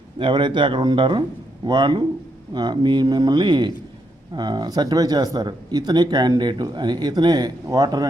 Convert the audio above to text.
ఎవరైతే అక్కడ ఉంటారో వాళ్ళు మిమ్మల్ని సర్టిఫై చేస్తారు, ఇతనే క్యాండిడేట్ అని, ఇతనే ఓటర్.